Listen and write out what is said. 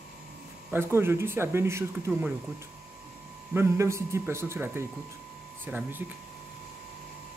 Parce qu'aujourd'hui, s'il y a bien une chose que tout le monde écoute, même 9 sur 10 personnes sur la terre écoutent, c'est la musique.